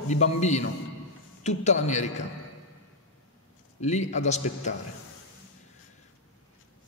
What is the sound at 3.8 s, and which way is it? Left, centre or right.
Speech, centre.